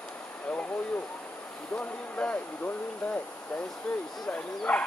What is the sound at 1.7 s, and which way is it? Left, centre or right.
A child's voice, centre.